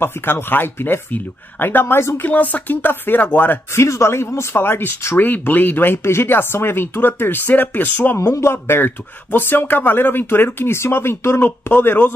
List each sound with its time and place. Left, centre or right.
0.0 s speech: left
3.8 s speech: left
8.2 s speech: left